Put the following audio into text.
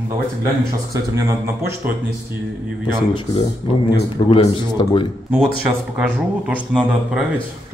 Давайте глянем. Сейчас, кстати, мне надо на почту отнести и в Яндекс. Да? Ну, мы прогуляемся с тобой. Ну вот сейчас покажу то, что надо отправить.